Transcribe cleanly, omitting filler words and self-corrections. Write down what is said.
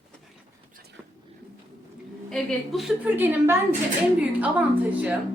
Evet, bu süpürgenin bence en büyük avantajı.